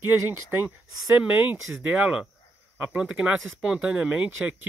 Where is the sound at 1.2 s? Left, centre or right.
Right.